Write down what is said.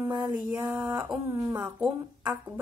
Liya ummakum.